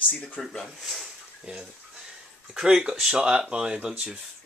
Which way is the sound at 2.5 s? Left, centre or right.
Centre.